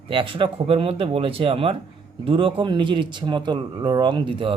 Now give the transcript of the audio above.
তো 100টা খোপের মধ্যে বলেছে আমার দুরকম নিজের ইচ্ছে মতো রং দিতে হবে।